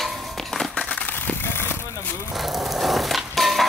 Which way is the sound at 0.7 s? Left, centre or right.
Left.